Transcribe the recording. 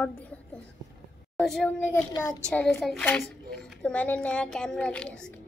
और दिखाते हैं। सोच रहे होंगे कितना अच्छा रिजल्ट है, तो मैंने नया कैमरा लिया इसके।